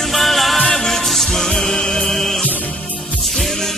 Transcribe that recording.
My life with this world.